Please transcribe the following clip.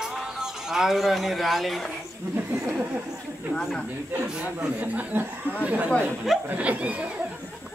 ఆగురా నీ ర్యాలీ.